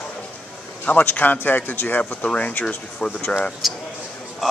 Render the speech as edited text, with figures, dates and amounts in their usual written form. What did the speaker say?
How much contact did you have with the Rangers before the draft?